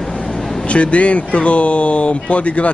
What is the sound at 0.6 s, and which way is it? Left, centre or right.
Speech, left.